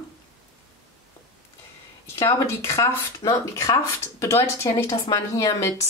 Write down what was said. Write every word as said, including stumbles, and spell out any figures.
Ich glaube, die Kraft, ne, die Kraft bedeutet ja nicht, dass man hier mit